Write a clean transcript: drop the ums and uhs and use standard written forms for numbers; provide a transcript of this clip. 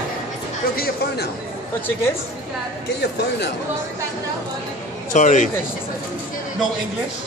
Phil, get your phone out. Portuguese? Get your phone out. Sorry. No English?